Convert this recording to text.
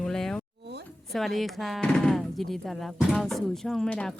แล้ว สวัสดีค่ะ ยินดีต้อนรับเข้าสู่ช่องแม่ดา